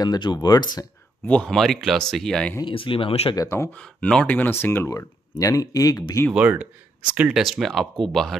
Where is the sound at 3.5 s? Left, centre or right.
Left.